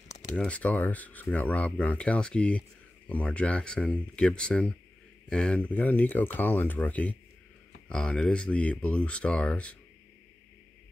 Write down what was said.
We got a stars. So we got Rob Gronkowski, Lamar Jackson, Gibson, and we got a Nico Collins rookie. And it is the Blue Stars.